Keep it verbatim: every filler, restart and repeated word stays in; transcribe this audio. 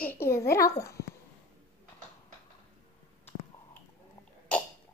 Y beber agua.